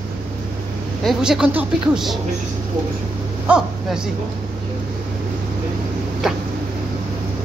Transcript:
Et vous êtes content, Picous? Oh, merci.